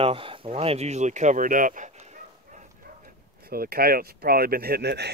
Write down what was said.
Now, the line's usually covered up, so the coyote's probably been hitting it.